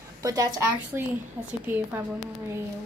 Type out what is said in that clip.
But that's actually SCP-513.